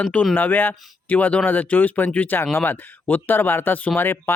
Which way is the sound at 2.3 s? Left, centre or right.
Left.